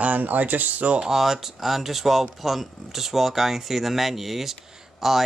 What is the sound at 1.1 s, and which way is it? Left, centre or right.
Speech, centre.